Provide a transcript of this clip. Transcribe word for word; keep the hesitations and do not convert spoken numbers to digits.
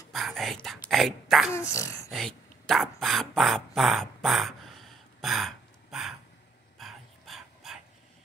Pá, eita, eita, eita, pá, pá, pá, pá, pá, pá, pá, pá, pá.